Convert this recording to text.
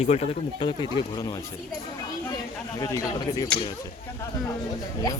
ইগলটা দেখো, মুখটা দেখো, এদিকে ঘোরানো আছে। ঠিক আছে, ইগলটা দেখো, এদিকে ঘুরে আছে। Yeah.